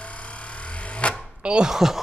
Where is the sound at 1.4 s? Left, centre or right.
Right.